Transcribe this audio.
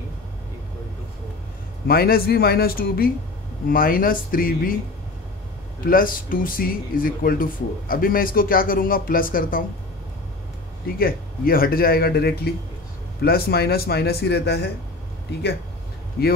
Equal to 4. Minus b minus 2b minus 3b plus 2c is equal to 4। अभी मैं इसको क्या करूँगा, प्लस करता हूँ, ठीक है, ये हट जाएगा directly, plus minus minus ही रहता है, ठीक है। ये।